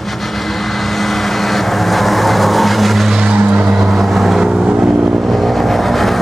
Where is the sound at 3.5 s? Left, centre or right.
Centre.